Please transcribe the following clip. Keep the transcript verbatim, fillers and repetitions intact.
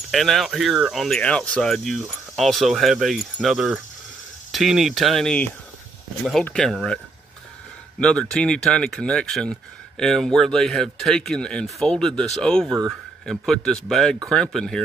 And out here on the outside, you also have a, another teeny tiny, let me hold the camera right, another teeny tiny connection, and where they have taken and folded this over and put this bag crimp in here.